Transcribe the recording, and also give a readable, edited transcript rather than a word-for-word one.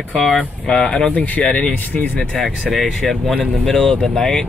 Car. I don't think she had any sneezing attacks today. She had one in the middle of the night.